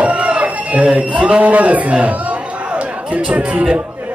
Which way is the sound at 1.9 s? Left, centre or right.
Right.